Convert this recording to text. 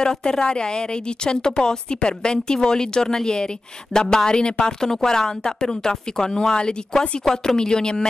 Atterrare aerei di 100 posti per 20 voli giornalieri. Da Bari ne partono 40 per un traffico annuale di quasi 4,5 milioni.